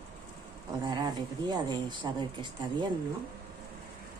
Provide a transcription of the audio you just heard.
Os dará alegría de saber que está bien, ¿no?